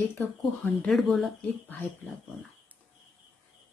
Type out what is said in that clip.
एक आपको 100 बोला, एक 5 लाख बोला।